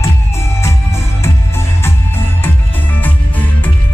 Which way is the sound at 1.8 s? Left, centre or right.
Centre.